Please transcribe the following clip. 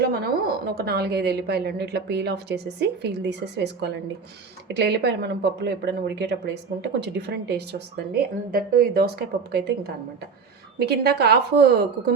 మనం ఒక 4-5 ఎల్లిపాయలు అండి ఇట్లా పీల్ ఆఫ్ చేసేసి పీల్ తీసేసి వేసుకోవాలండి. ఇట్లా ఎల్లిపాయలు మనం పప్పులో ఎప్పుడైనా ఉడికేటప్పుడు వేసుకుంటే కొంచెం డిఫరెంట్ టేస్ట్ వస్తుందండి. అండ్ that ఈ దోసకాయ పప్పుకైతే ఇంకా అనమాట. మీకు ఇందాక హాఫ్ కుకుంబర్.